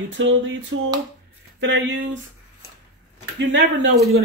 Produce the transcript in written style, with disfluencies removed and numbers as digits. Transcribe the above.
Utility tool that I use. You never know when you're going